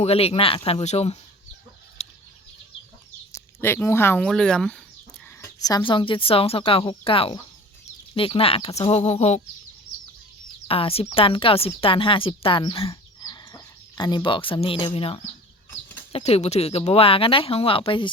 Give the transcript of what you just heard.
กับเลขนาคท่านผู้ชม เลขงูเห่างูเหลือม 3272 2969 เลขนาคกับ 2666 10 ตัน 90 ตัน 50 ตัน อันนี้บอกสำนีเด้อพี่น้องจักถือบ่ถือกับบ่ว่ากันได้ของเว้าไป.